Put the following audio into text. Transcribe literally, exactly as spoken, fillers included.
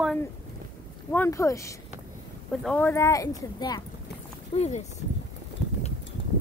One, one push with all that into that. Look at this.